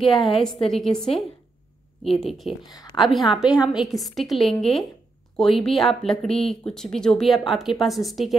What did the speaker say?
गया है इस तरीके से, ये देखिए। अब यहाँ पे हम एक स्टिक लेंगे, कोई भी आप लकड़ी कुछ भी जो भी आपके पास स्टिक है।